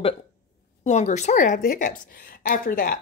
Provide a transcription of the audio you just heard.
Bit longer. Sorry, I have the hiccups after that.